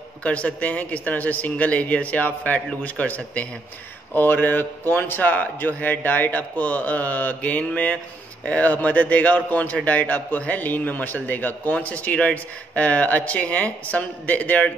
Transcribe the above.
कर सकते हैं, किस तरह से सिंगल एरिया से आप फैट लूज़ कर सकते हैं और कौन सा जो है डाइट आपको गेन में मदद देगा और कौन सा डाइट आपको है लीन में मसल देगा, कौन से स्टीरॉइड्स अच्छे हैं। Some there.